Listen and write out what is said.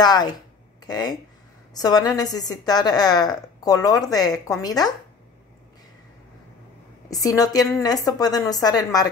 Dye, okay. So van a necesitar color de comida. Si no tienen esto, pueden usar el.